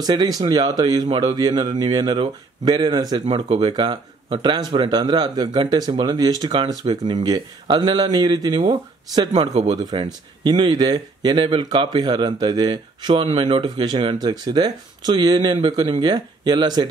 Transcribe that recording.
ಸೆಟ್ಟಿಂಗ್ಸ್ನಲ್ಲಿ ಯಾವ ಥರ ಯೂಸ್ ಮಾಡೋದು, ಏನಾದ್ರು ನೀವೇನಾದ್ರು ಬೇರೆ ಏನಾದ್ರು ಸೆಟ್ ಮಾಡ್ಕೋಬೇಕಾ, ಟ್ರಾನ್ಸ್ಪರೆಂಟ್ ಅಂದರೆ ಅದು ಗಂಟೆ ಸಿಂಬಲ್ ಅಂದ್ರೆ ಎಷ್ಟು ಕಾಣಿಸ್ಬೇಕು ನಿಮಗೆ, ಅದನ್ನೆಲ್ಲ ಈ ರೀತಿ ನೀವು ಸೆಟ್ ಮಾಡ್ಕೋಬೋದು ಫ್ರೆಂಡ್ಸ್. ಇನ್ನೂ ಇದೆ enable copy ಹರ್ ಅಂತ ಇದೆ, show on my notification ಅಂತ ಇದೆ. ಸೊ ಏನೇನು ಬೇಕೋ ನಿಮಗೆ ಎಲ್ಲ ಸೆಟ್ಟಿಂಗ್.